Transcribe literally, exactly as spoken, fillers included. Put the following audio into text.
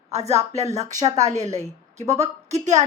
आज आपल्या लक्षात आलेलं आहे की बाबा किती.